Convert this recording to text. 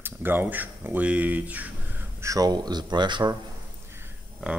Gauge, which show the pressure.